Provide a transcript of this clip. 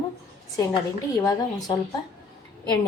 ಶೇಂಗಾ ದಿಂಡಿ. ಇವಾಗ ಒಂದು ಸ್ವಲ್ಪ ಎಣ್ಣೆ.